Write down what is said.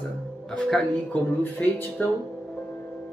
Vai ficar ali como um enfeite, então.